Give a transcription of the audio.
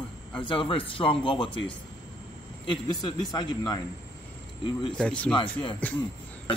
It's a very strong guava taste. This I give 9. It's nice, yeah.